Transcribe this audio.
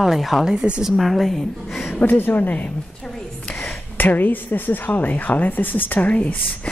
Holly. Holly, this is Marlene. What is your name? Therese. Therese, this is Holly. Holly, this is Therese.